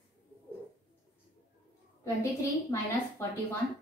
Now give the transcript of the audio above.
23 minus 41.